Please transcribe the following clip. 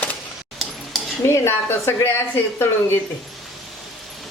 मी ना आता सगळे असे तळून घेते.